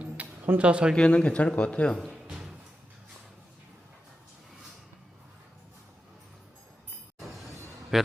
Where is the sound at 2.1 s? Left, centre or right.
Centre.